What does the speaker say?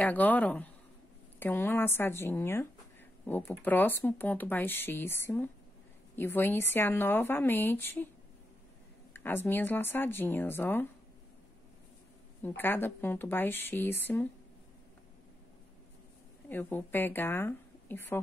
Agora, ó, tem uma laçadinha, vou pro próximo ponto baixíssimo e vou iniciar novamente as minhas laçadinhas, ó. Em cada ponto baixíssimo, eu vou pegar e formar.